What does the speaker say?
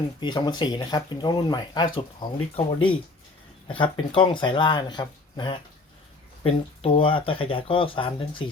ปี 2004 นะครับ เป็นกล้องรุ่นใหม่ล่าสุดของ Discovery นะครับ เป็นกล้องสายล่านะครับนะฮะ เป็นตัวอัตราขยายก็3-4